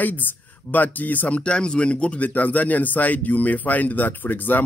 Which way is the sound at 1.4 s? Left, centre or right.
Centre.